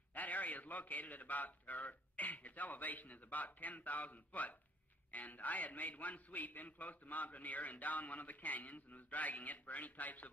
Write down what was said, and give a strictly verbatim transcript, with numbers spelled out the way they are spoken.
That area is located at about, or its elevation is about ten thousand foot, and I had made one sweep in close to Mount Rainier and down one of the canyons and was dragging it for any types of